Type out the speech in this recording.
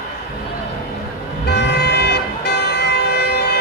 (no speech)